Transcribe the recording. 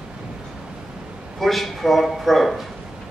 Push, prod, probe.